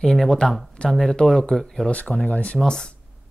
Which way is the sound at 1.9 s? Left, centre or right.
Left.